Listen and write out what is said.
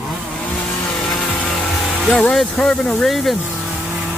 Yeah, Ryan's carving a raven.